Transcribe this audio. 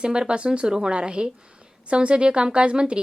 डिसेंबरपासून सुरू होणार आहे. संसदीय कामकाज मंत्री.